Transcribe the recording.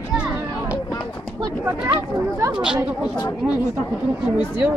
Хочешь подраться? Ну давай. Мы вот так вот руку ему сделали.